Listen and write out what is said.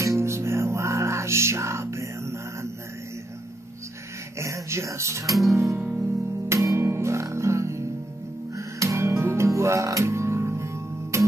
Excuse me while I sharpen my nails. And just who are you? Who are you?